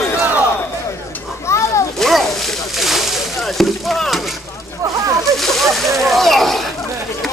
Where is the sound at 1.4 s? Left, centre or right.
Left.